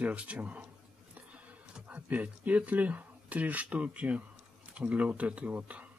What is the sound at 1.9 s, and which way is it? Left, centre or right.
Speech, right.